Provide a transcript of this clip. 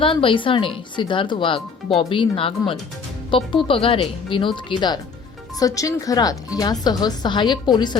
बैसाणे, सिद्धार्थ वाघ, बॉबी नागमल, पप्पू पगारे, विनोद केदार, सचिन खरात यासह सहाय्यक पोलीस.